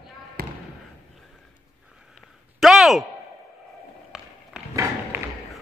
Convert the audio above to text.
Go!